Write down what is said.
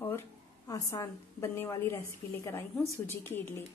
और आसान बनने वाली रेसिपी लेकर आई हूँ, सूजी की इडली।